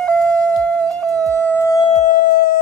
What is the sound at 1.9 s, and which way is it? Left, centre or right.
Music, left.